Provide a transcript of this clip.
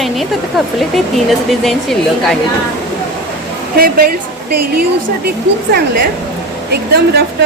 नाही तर खपले ते, तीनच डिझाईन शिल्लक आहेत. हे बेल्ट डेली यूजसाठी खूप चांगले आहेत, एकदम रफ.